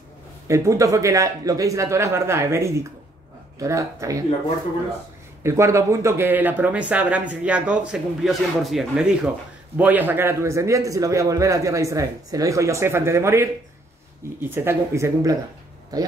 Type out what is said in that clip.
El punto fue que lo que dice la Torá es verdad, es verídico. Torá, está bien. ¿Y la cuarta cuál es? El cuarto punto, que la promesa de Abraham y Jacob se cumplió 100%. Le dijo, voy a sacar a tus descendientes y los voy a volver a la tierra de Israel. Se lo dijo Yosef antes de morir y se cumple acá. ¿Está bien?